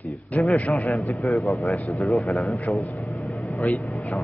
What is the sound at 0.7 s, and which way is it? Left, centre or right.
A man's voice, centre.